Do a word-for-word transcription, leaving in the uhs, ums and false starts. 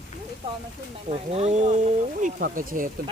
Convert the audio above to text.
ตอนมันขึ้นใหม่ๆ โอ้โหผักกระเฉดเป็น